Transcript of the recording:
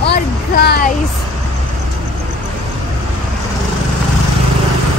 और गाइस।